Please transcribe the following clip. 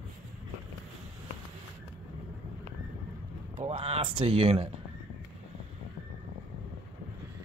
Blaster unit.